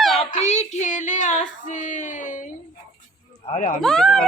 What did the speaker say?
বাপি ঠেলে আসছে। আরে আমি খেতে।